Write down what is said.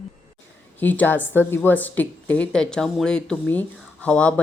ही जास्त दिवस टिकते, त्याच्यामुळे तुम्ही हवा.